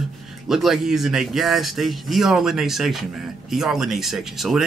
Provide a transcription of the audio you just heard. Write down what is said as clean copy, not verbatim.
Look like he's in a gas station. He all in a section, man. He all in a section. So it